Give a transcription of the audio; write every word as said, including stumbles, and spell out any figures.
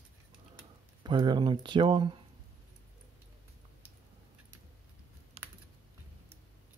Повернуть тело.